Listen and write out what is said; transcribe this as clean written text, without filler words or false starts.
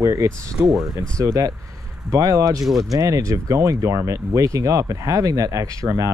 Where it's stored. And so that biological advantage of going dormant and waking up and having that extra amount